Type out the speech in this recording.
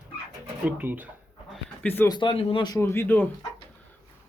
Отут. Після останнього нашого відео.